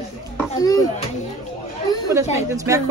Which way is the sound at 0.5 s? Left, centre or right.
Centre.